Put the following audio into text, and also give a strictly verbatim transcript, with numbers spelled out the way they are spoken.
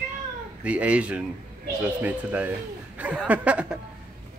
The Asian is with me today.